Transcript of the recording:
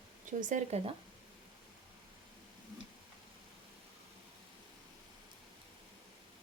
చూసారు కదా.